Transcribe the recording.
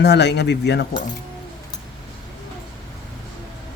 Halay nga Vivian ako ang.